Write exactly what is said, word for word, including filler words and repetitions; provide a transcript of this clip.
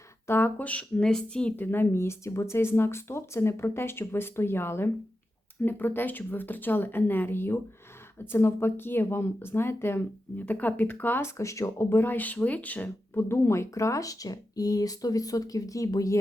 Також не стійте на місці, бо цей знак стоп — це не про те, щоб ви стояли, не про те, щоб ви втрачали енергію. Це навпаки вам, знаєте, така підказка, що обирай швидше, подумай краще і сто відсотків дій, бо є.